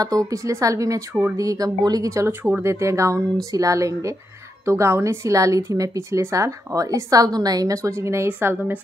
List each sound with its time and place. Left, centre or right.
0.3 s a woman's voice: right
2.0 s a woman's voice: right